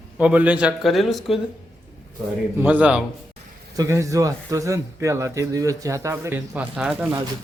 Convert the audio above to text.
ઓબલ્યું શાક કરેલું છે કોઈ? મજા આવે. તો કે જો આજ તો છે ને પહેલાથી દિવસ જ્યાં હતા આપણે પાછા આવ્યા હતા ને આજે.